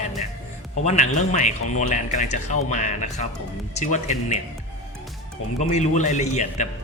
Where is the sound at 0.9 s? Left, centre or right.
Centre.